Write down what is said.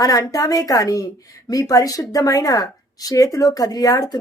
అని అంటామే కానీ మీ పరిశుద్ధమైన చేతిలో కదిలియాడుతున్న.